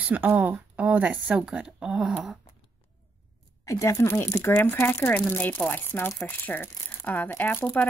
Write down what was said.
Oh, that's so good. Oh, I definitely, the graham cracker and the maple I smell for sure. The apple butter.